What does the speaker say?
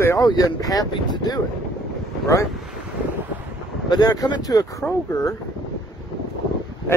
Say, oh, yeah, I'm happy to do it, right? But now come into a Kroger.